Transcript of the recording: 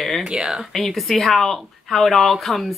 Yeah. And you can see how it all comes.